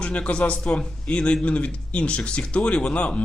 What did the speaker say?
Козацтва, і на відміну від інших всіх теорій, вона